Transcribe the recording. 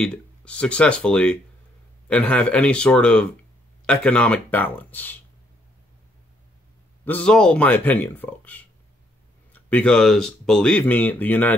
Successfully and have any sort of economic balance. This is all my opinion, folks. Because, believe me, the United